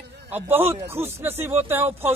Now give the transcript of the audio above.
और बहुत खुश नसीब होते हैं वो।